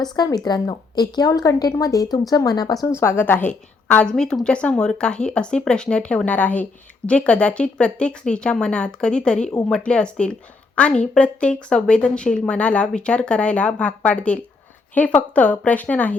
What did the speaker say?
नमस्कार मित्रांनो, एके ऑल कंटेंटमध्ये तुमचं मनापासून स्वागत आहे. आज मी तुमच्यासमोर काही असे प्रश्न ठेवणार आहे जे कदाचित प्रत्येक स्त्रीच्या मनात कधीतरी उमटले असतील आणि प्रत्येक संवेदनशील मनाला विचार करायला भाग पाडतील. हे फक्त प्रश्न नाही.